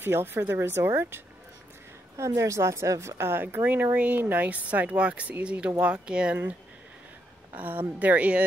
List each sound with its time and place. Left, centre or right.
0.0 s a woman's voice: right
7.5 s a woman's voice: right